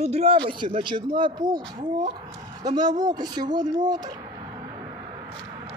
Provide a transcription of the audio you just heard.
Драйваси, начинай пол, walk, на walk, вот water.